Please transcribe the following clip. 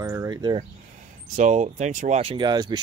Right there. So thanks for watching, guys. Be